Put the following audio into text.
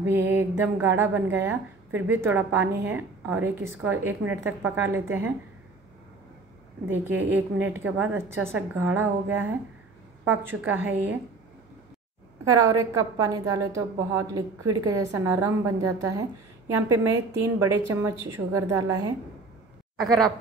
अभी ये एकदम गाढ़ा बन गया, फिर भी थोड़ा पानी है और एक इसको 1 मिनट तक पका लेते हैं। देखिए 1 मिनट के बाद अच्छा सा गाढ़ा हो गया है, पक चुका है ये। अगर और 1 कप पानी डाले तो बहुत लिक्विड के जैसा नरम बन जाता है। यहाँ पे मैं 3 बड़े चम्मच शुगर डाला है। अगर आप